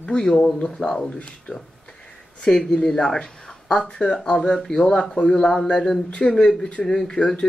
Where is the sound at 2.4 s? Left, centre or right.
Centre.